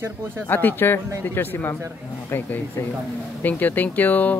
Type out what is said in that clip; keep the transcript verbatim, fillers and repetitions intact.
Teacher po siya sa Ah, teacher. Teacher si ma'am. Sir. Okay, okay. Sige. Thank you, thank you.